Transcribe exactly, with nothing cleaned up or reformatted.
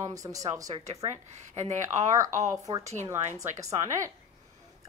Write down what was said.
Poems themselves are different, and they are all fourteen lines like a sonnet.